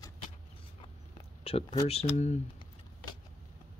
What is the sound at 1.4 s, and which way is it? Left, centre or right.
Speech, left.